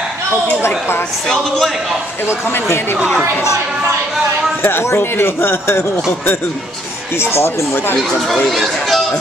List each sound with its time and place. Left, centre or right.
0.6 s speech: left
1.2 s speech: centre
2.2 s speech: left
4.8 s speech: left
8.5 s speech: centre